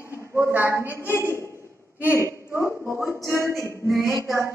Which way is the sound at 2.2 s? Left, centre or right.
Right.